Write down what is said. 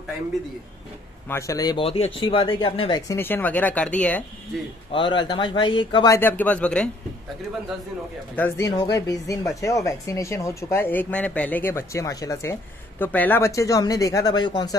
Time भी दिए। माशाल्लाह, ये बहुत ही अच्छी बात है कि आपने वैक्सीनेशन वगैरह कर दी है। जी। और अल्तमाश भाई, ये कब आए थे आपके पास बकरे? तकरीबन 10 दिन हो गए। 10 दिन हो गए, 20 दिन बचे और वैक्सीनेशन हो चुका है। एक महीने पहले के बच्चे माशाल्लाह से। तो पहला बच्चे जो हमने देखा था भाई, वो कौन सा?